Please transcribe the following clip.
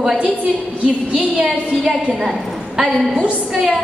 Руководитель Евгения Филякина, Оренбургская